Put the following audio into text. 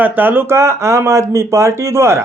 તાલુકા આમ આદમી પાર્ટી દ્વારા.